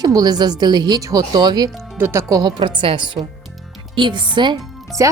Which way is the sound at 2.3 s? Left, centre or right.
Right.